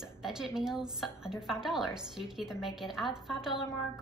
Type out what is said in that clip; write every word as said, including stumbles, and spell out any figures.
Budget meals under five dollars. So you could either make it at the five dollar mark.